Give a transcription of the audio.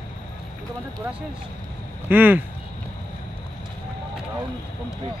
তোমাদের ঘোরা শেষ? হুম। Round complete.